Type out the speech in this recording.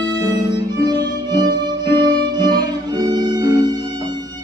(no speech)